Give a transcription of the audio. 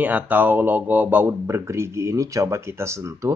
Atau logo baut bergerigi ini coba kita sentuh.